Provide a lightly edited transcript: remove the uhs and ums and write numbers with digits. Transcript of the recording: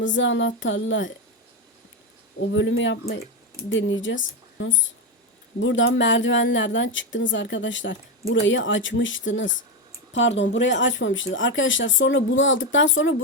Kırmızı anahtarla o bölümü yapmayı deneyeceğiz. Buradan merdivenlerden çıktınız arkadaşlar. Burayı açmıştınız. Pardon, burayı açmamıştınız. Arkadaşlar, sonra bunu aldıktan sonra.